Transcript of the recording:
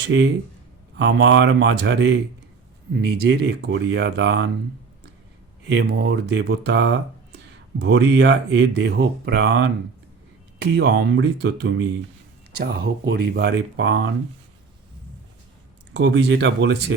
সে আমার মাঝারে নিজেরে করিয়া দান। হে মোর দেবতা, ভরিয়া এ দেহ প্রাণ, কি অমৃত তুমি চাহ করিবারে পান। কবি যেটা বলেছে।